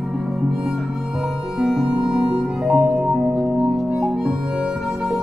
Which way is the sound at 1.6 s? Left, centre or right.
Centre.